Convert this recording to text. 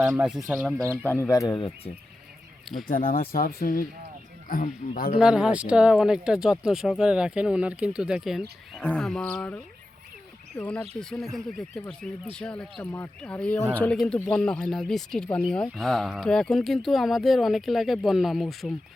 মাসি ছাড়লাম, দেখেন পানি বের হয়ে যাচ্ছে, বুঝছেন? আমার সব সময় ভালো আপনার পানি রাখি। হাঁসটা অনেকটা যত্ন সহকারে রাখেন। ওনার কিন্তু দেখেন, আমার ওনার পিছনে কিন্তু দেখতে পাচ্ছেন যে বিশাল একটা মাঠ। আর এই অঞ্চলে কিন্তু বন্যা হয় না, বৃষ্টির পানি হয়। হ্যাঁ। তো এখন কিন্তু আমাদের অনেক এলাকায় বন্যা মৌসুম।